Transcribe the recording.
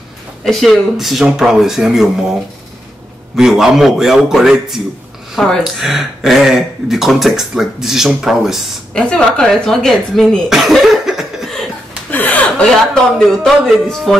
Ẹ ṣé o. Decision prowess yẹn, mi ò mọ̀, mi ò wá mọ̀ bóyá ó correct o. Prowess. The context, like decision prowess. Ẹ tí wàá correct, wọ́n get meaning. Oya, thumbnail is funny.